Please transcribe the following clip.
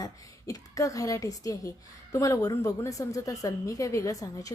इतकं खायला टेस्टी आहे. तुम्हाला वरून बघूनच समजत असेल, मी काय वेगळं सांगायची.